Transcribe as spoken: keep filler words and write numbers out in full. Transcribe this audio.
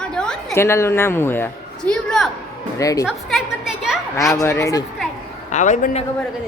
ચેનલનું નામ હું હે? જી vlog. Ready. Subscribe કરી દેજો. હા, બસ, ready. Subscribe. હા ભાઈ, બંને ખબર કે.